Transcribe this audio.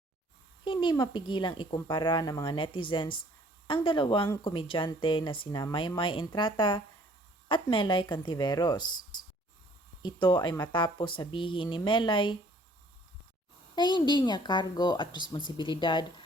Hindi mapigilang ikumpara ng mga netizens ang dalawang komedyante na sina Maymay Entrata at Melai Cantiveros. Ito ay matapos sabihin ni Melai na hindi niya kargo at responsibilidad.